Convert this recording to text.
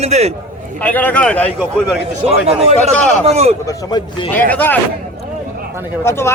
কত?